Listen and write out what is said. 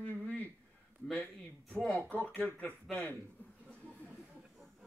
Oui, mais il faut encore quelques semaines.